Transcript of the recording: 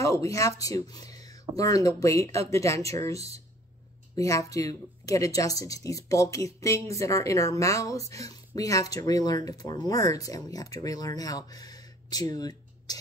We have to learn the weight of the dentures. We have to get adjusted to these bulky things that are in our mouths. We have to relearn to form words, and we have to relearn how to